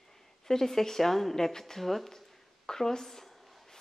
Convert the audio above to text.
3 section left foot cross.